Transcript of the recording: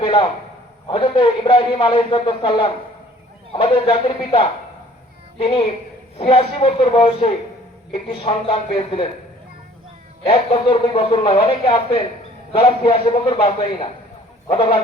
পেলাম হযরত ইব্রাহিম আলাইহিস সালাম, আমাদের জাতির পিতা, তিনি 86 বছর বয়সে একটি সন্তান পেয়েছিলেন। 1 বছর 2 বছর নয়, অনেকে আছেন যারা 86 বছর বাঁচেই না। কথা।